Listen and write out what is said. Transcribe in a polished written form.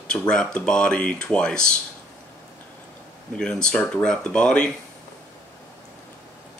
to wrap the body twice. I'm going to go ahead and start to wrap the body.